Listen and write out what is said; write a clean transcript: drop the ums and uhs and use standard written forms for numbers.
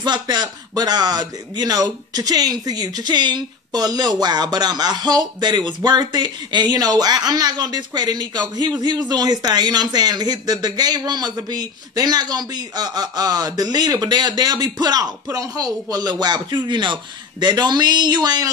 Fucked up, but you know, cha-ching to you, cha-ching for a little while. But I hope that it was worth it. And you know, I'm not gonna discredit Nico. He was doing his thing. You know what I'm saying? The gay rumors will be, they're not gonna be deleted, but they'll be put on hold for a little while. But you know, that don't mean you ain't.